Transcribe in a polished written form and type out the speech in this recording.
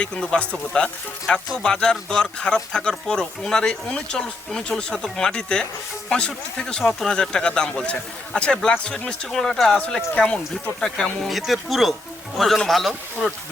কিন্তু বাস্তবতা, এত বাজার দর খারাপ থাকার পরও ওনার এই 39 শতক মাটিতে 65 থেকে 70 হাজার টাকা দাম বলছেন। আচ্ছা, ব্ল্যাক সুইট মিষ্টি কুমড়াটা আসলে কেমন, ভিতরটা কেমন? ভিতর পুরো ওজন ভালো, পুরো।